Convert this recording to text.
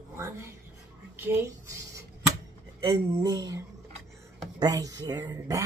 One gates and then back here and back.